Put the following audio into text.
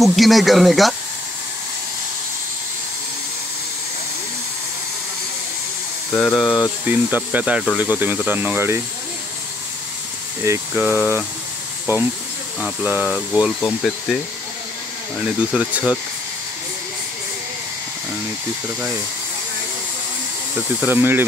बुक्की नहीं करने का. तर तीन टप्प्यात हायड्रोलिक होते मित्रांनो गाडी. एक पंप आपला गोल पंप आहेत ते, आणि दुसरं छत, आणि तिसरं काय आहे तर तिसरं मिळी.